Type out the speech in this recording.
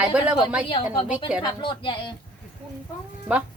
เบิดแล้วบ่ไม่ เดียว อัน คอยบ่เป็น วิกแถวนั้น ขับรถใหญ่เออ บ่